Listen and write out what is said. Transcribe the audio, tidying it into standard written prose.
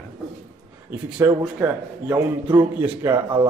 I fixeu-vos que hi ha un truc i és que a la